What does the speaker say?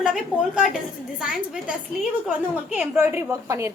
ஃபுல்லாவே polka designs with ஸ்லீவுக்கு வந்து உங்களுக்கு எம்ப்ராய்டரி ஒர்க் பண்ணியிருக்காங்க.